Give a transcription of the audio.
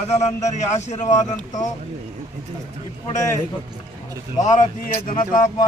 ప్రజలందరి ఆశీర్వాదంతో ఇప్పుడే భారతీయ జనతా.